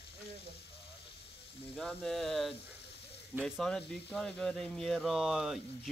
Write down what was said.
می‌گم نیسان بیکار بریم یه راه.